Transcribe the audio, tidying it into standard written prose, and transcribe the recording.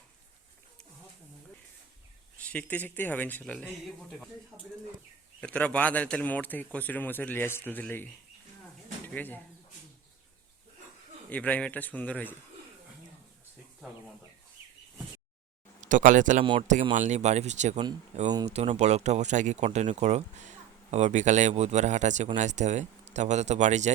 শিখতে শিখতেই হবে ইনশাল্লাহ। তোরা বাদ, আমি তাহলে মোড় থেকে কচুরি মচুরি নিয়ে আসছি দুধে লেগে, ঠিক আছে? ইব্রাহিম এটা সুন্দর হয়েছে। তো কালীতলা মোড় থেকে মাল নিয়ে বাড়ি ফিরছি এখন, এবং তোমরা ব্লগটা অবশ্যই আগে কন্টিনিউ করো। আবার বিকালে বুধবার হাট আছে, ওখানে আসতে হবে। তারপরে তো বাড়ি যাই।